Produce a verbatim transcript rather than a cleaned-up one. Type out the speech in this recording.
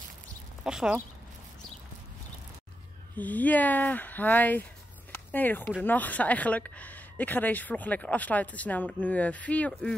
Echt wel. Ja, hi. Een hele goede nacht eigenlijk. Ik ga deze vlog lekker afsluiten. Het is namelijk nu vier uur.